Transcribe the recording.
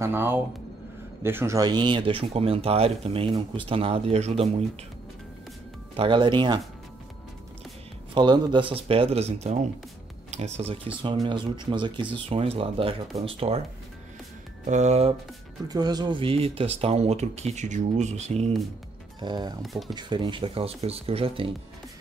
Canal, deixa um joinha, deixa um comentário também, não custa nada e ajuda muito. Tá, galerinha? Falando dessas pedras, então, essas aqui são as minhas últimas aquisições lá da Japan Store, porque eu resolvi testar um outro kit de uso, assim, um pouco diferente daquelas coisas que eu já tenho.